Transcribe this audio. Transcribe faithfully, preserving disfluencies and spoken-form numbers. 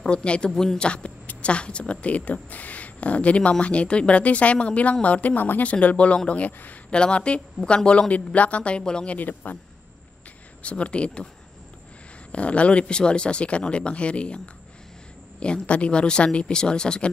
Perutnya itu buncah pecah seperti itu. Uh, jadi mamahnya itu berarti saya bilang berarti mamahnya sundel bolong dong ya. Dalam arti bukan bolong di belakang tapi bolongnya di depan. Seperti itu. Uh, lalu divisualisasikan oleh Bang Heri yang yang tadi barusan divisualisasikan.